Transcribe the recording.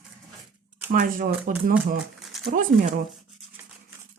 Майже одного розміру.